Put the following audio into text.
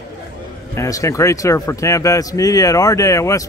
And it's Ken Kraetzer for Cambest Media at our day at West